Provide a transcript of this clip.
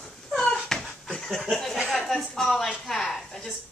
Like I got, that's all I packed. I just.